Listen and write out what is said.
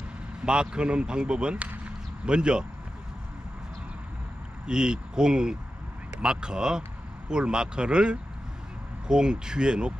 마크는 방법은 먼저 이 공 마커, 볼 마커를 공 뒤에 놓고.